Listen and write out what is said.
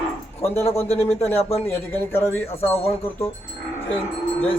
कोणत्या ना कोणत्या निमित्ताने आपण या ठिकाणी करावी असं आव्हान करतो. जय हिंद, जय.